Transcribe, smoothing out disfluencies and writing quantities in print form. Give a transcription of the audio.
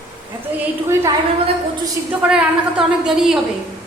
এত এইটুকুনি টাইমের মধ্যে কচু সিদ্ধ করে রান্না করতে অনেক দেরিই হবে।